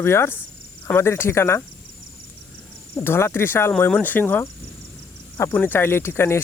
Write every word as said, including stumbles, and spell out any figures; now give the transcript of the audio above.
Viewers, আমাদের ঠিকানা ধলা ত্রিশাল, ময়মনসিংহ। আপনি চাইলে এই ঠিকানা।